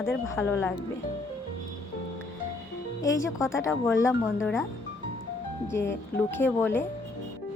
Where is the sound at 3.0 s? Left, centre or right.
Centre.